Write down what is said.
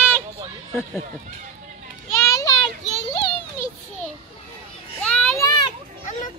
Leylek gelir misin? Leylek. Ama.